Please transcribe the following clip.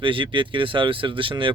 Ve Jeep yetkili servisleri dışında.